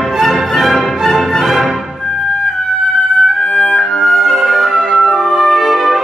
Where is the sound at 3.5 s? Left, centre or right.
Left.